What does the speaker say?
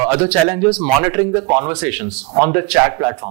Other challenge is monitoring the conversations on the chat platform.